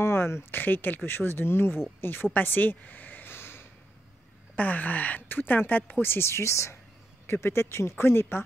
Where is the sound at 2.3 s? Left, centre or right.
Left.